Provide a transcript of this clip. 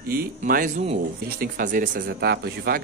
E mais um ovo. A gente tem que fazer essas etapas devagar.